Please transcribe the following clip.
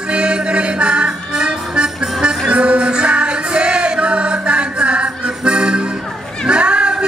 Wygrywa. Ruszajcie do tańca.